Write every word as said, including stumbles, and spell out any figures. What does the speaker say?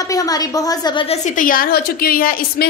पे हमारी बहुत ज़बरदस्त सी तैयार हो चुकी हुई है। इसमें।